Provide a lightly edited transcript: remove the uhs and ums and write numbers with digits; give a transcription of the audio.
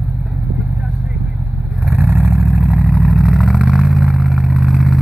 (no speech)